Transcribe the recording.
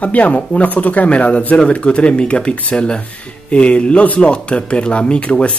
Abbiamo una fotocamera da 0,3 megapixel e lo slot per la micro USB.